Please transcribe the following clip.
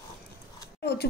வச்சு.